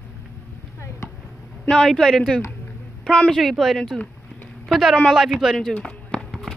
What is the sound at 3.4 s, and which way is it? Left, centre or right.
Speech, centre.